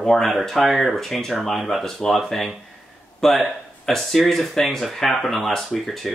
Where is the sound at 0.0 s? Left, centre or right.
Centre.